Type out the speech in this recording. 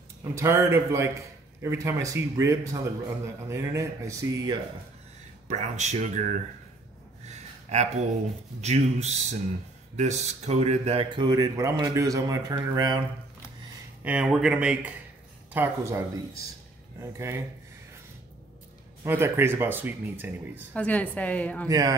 I'm tired of, like, every time I see ribs on the internet, I see brown sugar, apple juice, and this coated, that coated. What I'm gonna do is I'm gonna turn it around and we're gonna make tacos out of these. Okay. I'm not that crazy about sweet meats anyways. I was gonna say. Yeah,